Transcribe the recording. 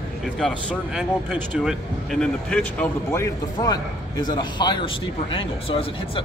It's got a certain angle and pitch to it, and then the pitch of the blade at the front is at a higher, steeper angle. So as it hits that